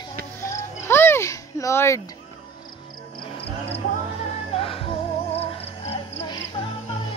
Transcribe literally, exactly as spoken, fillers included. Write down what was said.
Ay, Lord.